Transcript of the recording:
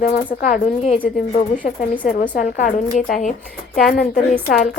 असं काढून घ्यायचं. तुम्ही बघू शकता, मी सर्व साल काढून घेत आहे. त्यानंतर हे साल.